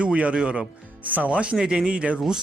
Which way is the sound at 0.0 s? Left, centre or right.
Right.